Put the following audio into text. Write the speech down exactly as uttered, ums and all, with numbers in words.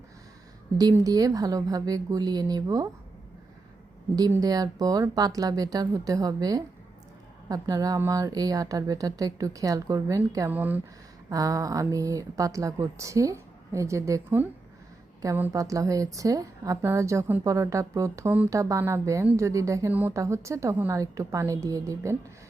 ডিম দিয়ে ভালোভাবে গুলিয়ে নিব। ডিম দেওয়ার পর পাতলা বেটার হতে হবে। আপনারা আমার এই আটার বেটারটা একটু খেয়াল করবেন কেমন আমি পাতলা করছি। এই যে দেখুন কেমন পাতলা হয়েছে। আপনারা যখন পরোটা প্রথমটা বানাবেন, যদি দেখেন মোটা হচ্ছে তখন আর একটু পানি দিয়ে দিবেন।